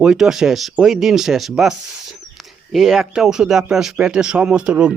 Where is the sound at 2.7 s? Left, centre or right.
Centre.